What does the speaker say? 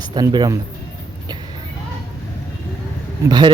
Tanvir Ahmed. বাইরে।